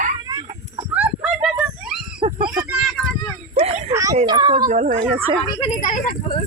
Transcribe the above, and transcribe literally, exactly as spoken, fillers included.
এই দেখো জল হয়ে গেছে। এখানে দাঁড়িয়ে থাকবো।